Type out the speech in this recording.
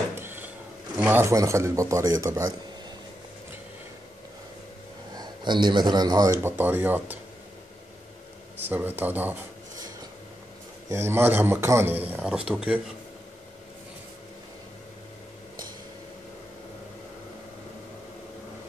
وما اعرف وين اخلي البطارية. طبعا عندي مثلا هاي البطاريات 7000، يعني ما لها مكان، يعني عرفتوا كيف؟